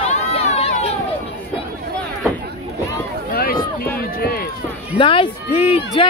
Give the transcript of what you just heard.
Nice PJ. Nice PJ.